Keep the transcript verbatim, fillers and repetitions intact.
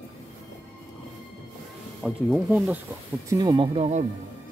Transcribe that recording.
あ、一応よんほん出しか。こっちにもマフラーがあるな。